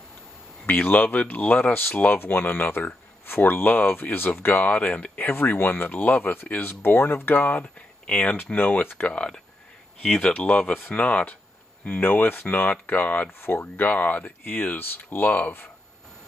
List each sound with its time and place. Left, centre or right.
0.7 s speech: left
5.1 s speech: left
13.3 s speech: left